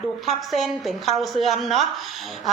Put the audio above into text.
ดูกทับเส้น เป๋นเข่าเสื่อมเนาะ